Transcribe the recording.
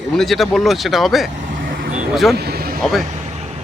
উনি যেটা বললো সেটা হবে? ওজন হবে?